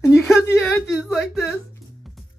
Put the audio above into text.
And you cut the edges like this.